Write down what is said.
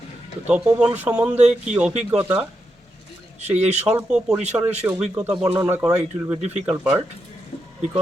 তো তপোবন সম্বন্ধে কি অভিজ্ঞতা, সেই এই স্বল্প পরিসরে সে অভিজ্ঞতা বর্ণনা করা, it will be difficult part.